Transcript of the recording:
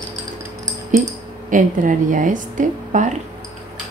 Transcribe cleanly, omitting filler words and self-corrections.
Y entraría este par.